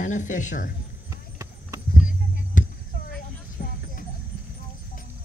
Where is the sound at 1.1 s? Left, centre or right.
Centre.